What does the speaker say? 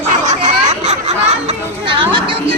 আমাকেও।